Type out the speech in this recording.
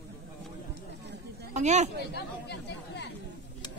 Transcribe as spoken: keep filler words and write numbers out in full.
Ang ya.